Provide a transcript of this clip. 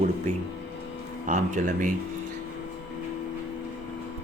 கொடுப்பேன். ஆம் செல்லமே.